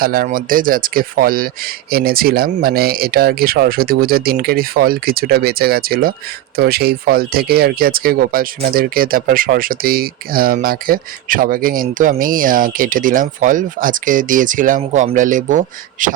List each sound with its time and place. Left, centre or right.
0.0 s speech: right